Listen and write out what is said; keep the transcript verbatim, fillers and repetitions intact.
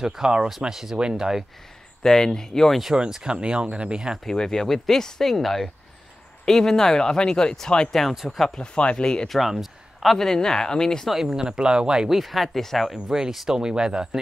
A car or smashes a window, then your insurance company aren't gonna be happy with you. With this thing though, even though I've only got it tied down to a couple of five litre drums, other than that, I mean, it's not even gonna blow away. We've had this out in really stormy weather and